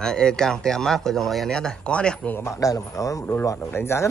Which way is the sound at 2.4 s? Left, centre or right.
Left.